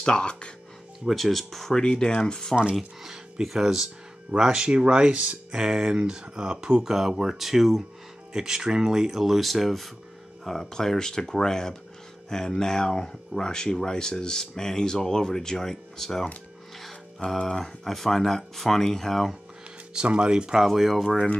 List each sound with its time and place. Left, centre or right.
0.0 s speech: left
1.0 s speech: centre
1.8 s speech: centre
3.0 s speech: centre
5.5 s speech: centre
5.9 s speech: right
6.9 s speech: centre
17.4 s speech: centre
19.9 s speech: right
20.5 s speech: centre